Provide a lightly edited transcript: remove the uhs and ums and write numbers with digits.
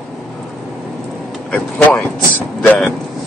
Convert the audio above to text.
A point that